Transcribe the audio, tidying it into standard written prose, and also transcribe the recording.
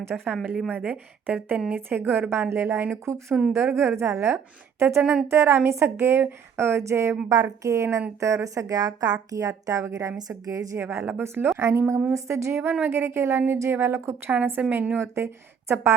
आमच्या फॅमिलीमध्ये, तर त्यांनीच हे घर बांधलेलं आहे आणि खूप सुंदर घर झालं. त्याच्यानंतर आम्ही सगळे जे बारके, नंतर सगळ्या काकी, आत्या वगैरे आम्ही सगळे जेवायला बसलो आणि मग आम्ही मस्त जेवण वगैरे केलं आणि जेवायला खूप छान असे मेन्यू होते. चपाती.